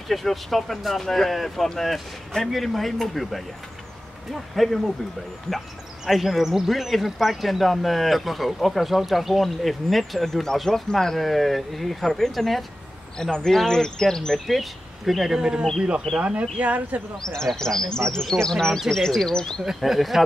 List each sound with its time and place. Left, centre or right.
0.1 s speech: centre
11.1 s speech: centre
13.2 s speech: centre
14.5 s speech: centre
15.3 s a man's voice: centre
16.2 s speech: right
17.6 s speech: centre
19.8 s speech: centre